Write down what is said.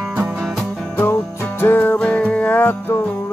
Don't you tell me I don't.